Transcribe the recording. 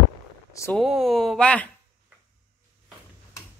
Số 3.